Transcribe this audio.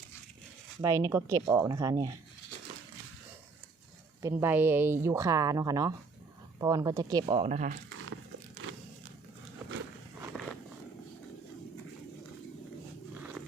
ใบนี้ก็เก็บออกนะคะ เนี่ย เป็นใบยูคาเนาะค่ะเนาะ ปอนก็จะเก็บออกนะคะ